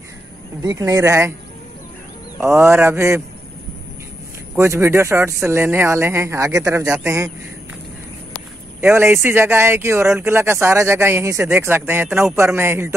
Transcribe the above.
दिख नहीं रहा है। और अभी कुछ वीडियो शॉट्स लेने वाले हैं, आगे तरफ जाते हैं। ये वाला ऐसी जगह है कि राउरकेला का सारा जगह यहीं से देख सकते हैं, इतना ऊपर में है हिल।